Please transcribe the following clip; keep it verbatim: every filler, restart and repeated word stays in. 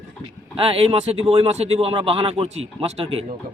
হ্যাঁ, এই মাসে দিব, ওই মাসে দিব, আমরা বাহানা করছি মাস্টারকে।